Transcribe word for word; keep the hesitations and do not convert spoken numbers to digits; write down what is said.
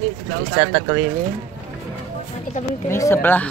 Wisata keliling. Ini sebelah.